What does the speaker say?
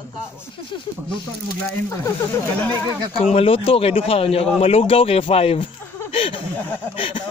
Pagluto ni maglain pa. Kalami kay Kung maluto kay duha niya, kung malugaw kay 5.